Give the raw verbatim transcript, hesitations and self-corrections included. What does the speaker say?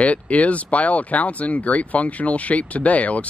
It is, by all accounts, in great functional shape today. It looks